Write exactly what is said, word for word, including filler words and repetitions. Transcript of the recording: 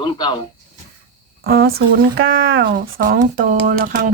ศูนย์เก้า อ๋อศูนย์เก้าสองโตวแล้วข้าง